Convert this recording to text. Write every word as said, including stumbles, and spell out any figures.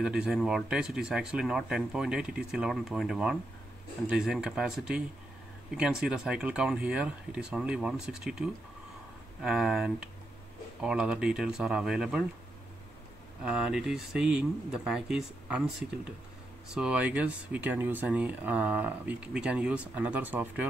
The design voltage, it is actually not ten point eight, it is eleven point one. And design capacity, you can see the cycle count here, it is only one sixty-two, and all other details are available. And it is saying the pack is unsealed, so I guess we can use any uh, we, we can use another software.